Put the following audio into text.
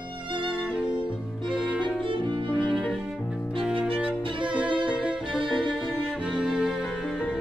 (no speech)